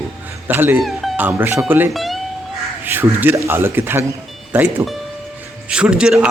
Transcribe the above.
তাহলে আমরা সকলে সূর্যের আলোকে থাকব, তাই তো? সূর্যের।